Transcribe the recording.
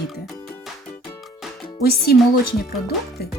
Усі молочні продукти.